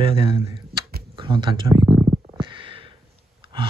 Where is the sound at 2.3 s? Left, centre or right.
Centre.